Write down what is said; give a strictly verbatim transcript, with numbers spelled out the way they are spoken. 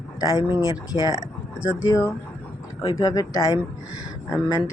টাইমিংয়ের খেয়া, যদিও ওইভাবে টাইম।